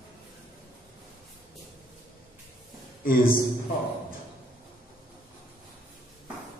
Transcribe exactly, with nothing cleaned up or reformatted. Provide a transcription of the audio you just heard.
Is formed.